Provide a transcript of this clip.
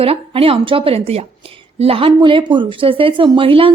करा आणि आमच्यापर्यंत या. लहान मुले, पुरुष तसेच महिलां.